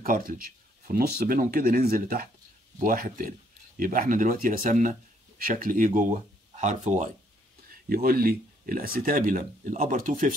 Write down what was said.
Cartilage في النص بينهم كده، ننزل لتحت بواحد تاني. يبقى إحنا دلوقتي رسمنا شكل إيه جوه؟ حرف Y. يقول لي ال acetabulum ال upper 2 fifths.